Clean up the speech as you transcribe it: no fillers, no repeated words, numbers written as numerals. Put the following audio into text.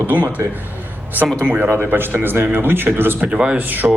Подумати. Саме тому я радий бачити незнайомі обличчя і дуже сподіваюся, що